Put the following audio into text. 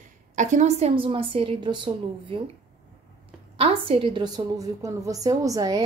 Aqui nós temos uma cera hidrossolúvel. A cera hidrossolúvel, quando você usa